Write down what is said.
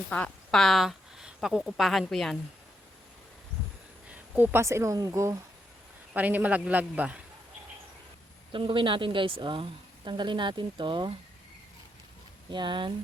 Pakukupahan ko yan. Kupa sa Ilonggo. Para hindi malaglag ba. Itong gawin natin guys, oh. Tanggalin natin to. Yan.